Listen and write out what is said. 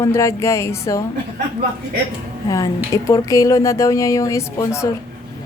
Conrad, guys. So, Bakit? Yan. I-4 kilo na daw niya yung sponsor.